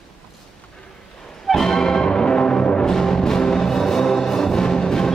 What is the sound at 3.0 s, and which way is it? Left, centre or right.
Music, centre.